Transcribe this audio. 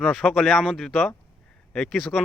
আপনারা সকলে আমন্ত্রিত। এই কিছুক্ষণ।